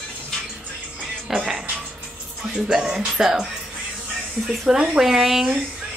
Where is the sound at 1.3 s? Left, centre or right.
Centre.